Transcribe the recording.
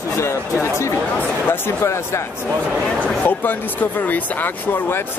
To the TV. That's simple as that. Open Discovery's actual website.